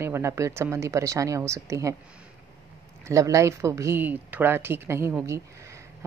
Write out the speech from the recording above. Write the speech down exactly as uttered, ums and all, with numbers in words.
वरना पेट संबंधी परेशानियां हो सकती हैं। लव लाइफ भी थोड़ा ठीक नहीं होगी।